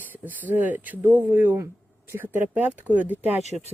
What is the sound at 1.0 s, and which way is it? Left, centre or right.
Speech, right.